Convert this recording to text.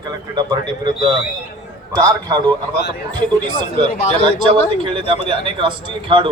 क्रीडा बर्डे विरुद्ध चार खेळाडू, अर्थात मोठे दोन्ही संघ या राज्यावरती खेळले, त्यामध्ये अनेक राष्ट्रीय खेळाडू.